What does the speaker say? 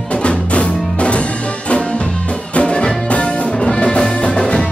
(no speech)